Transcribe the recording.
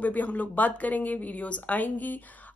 पे भी हम लोग बात करेंगे, वीडियोस आएंगी।